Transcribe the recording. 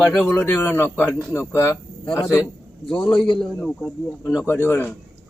পাশে বলো নৌকা, নৌকা আছে। জল হয়ে গেলে নৌকা দিয়া। নৌকা দিয়ে।